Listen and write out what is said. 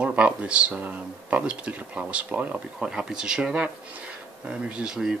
About this particular power supply, I'll be quite happy to share that. If you just leave